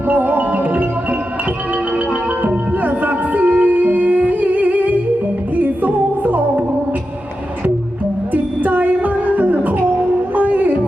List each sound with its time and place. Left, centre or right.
0.1 s music: right
2.8 s music: right
8.3 s music: right